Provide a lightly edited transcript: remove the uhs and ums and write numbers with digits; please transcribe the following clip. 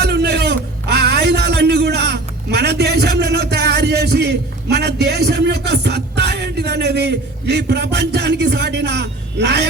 ఉన్నాయో ఆ ఆయుధాలన్నీ కూడా మన దేశంలోనే తయారు చేసి మన దేశం యొక్క సత్తా ఏంటిదనేది ఈ ప్రపంచానికి సాటిన.